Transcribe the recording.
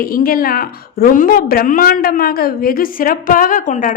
இங்கெல்லாம் ரொம்ப பிரம்மாண்டமாக வெகு சிறப்பாக கொண்டாட.